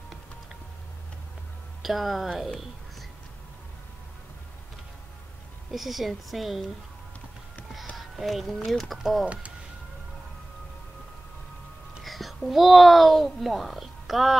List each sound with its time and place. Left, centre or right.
1.8 s speech: centre
5.7 s speech: centre
7.9 s speech: centre
8.9 s speech: centre
9.2 s speech: right
12.0 s speech: centre